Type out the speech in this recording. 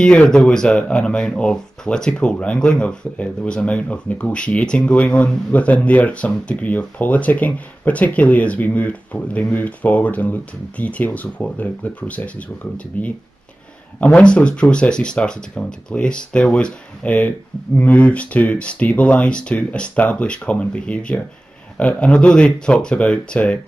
Here there was an amount of political wrangling, there was an amount of negotiating going on within there, some degree of politicking, particularly as they moved forward and looked at the details of what the processes were going to be. And once those processes started to come into place, there was moves to stabilise, to establish common behaviour. And although they talked about